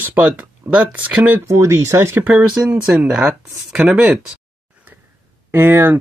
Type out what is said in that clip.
But that's kind of it for the size comparisons, and that's kind of it. And